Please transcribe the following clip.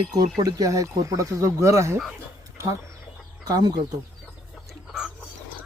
कोरफड जे आहे, कोरफडाचा जो गर आहे हा काम करतो.